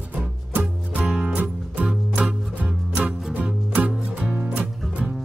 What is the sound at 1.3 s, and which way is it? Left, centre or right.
Music, right.